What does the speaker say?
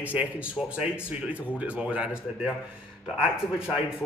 Seconds, swap sides, so you don't need to hold it as long as I just did there. But actively try and